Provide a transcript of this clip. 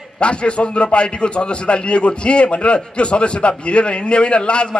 राष्ट्रिय स्वतन्त्र पार्टीको सदस्यता लिएको थिएँ भनेर त्यो सदस्यता भिरेर हिँड्ने होइन, लाजमा।